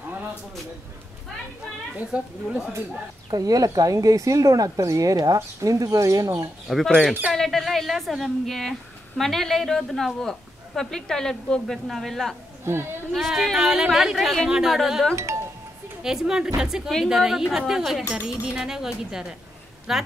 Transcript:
ಏನು ಸರ್, ಇದು ಒಳ್ಳೆ ಸುದ್ದಿ ಇಲ್ಲ ಅಕ್ಕ. ಹೇಳಕ್ಕ, ಹಿಂಗೆ ಸೀಲ್ ಡೌನ್ ಆಗ್ತದೆ ಏರಿಯಾ, ನಿಮ್ದು ಏನು ಅಭಿಪ್ರಾಯ? ಪಬ್ಲಿಕ್ ಟಾಯ್ಲೆಟ್ ಎಲ್ಲ ಇಲ್ಲ ಸರ್ ನಮಗೆ, ಮನೆಯಲ್ಲೇ ಇರೋದು ನಾವು. ಪಬ್ಲಿಕ್ ಟಾಯ್ಲೆಟ್ಗೆ ಹೋಗ್ಬೇಕು ನಾವೆಲ್ಲ. ಇಷ್ಟೇ ಹೆಂಗ್ ಮಾಡೋದು? ಯಜಮಾನ್ರು ಕೆಲ್ಸಕ್ಕೆ ಹೋಗಿದ್ದಾರೆ, ಇವತ್ತೇ ಹೋಗಿದ್ದಾರೆ, ಈ ದಿನನೇ ಹೋಗಿದ್ದಾರೆ.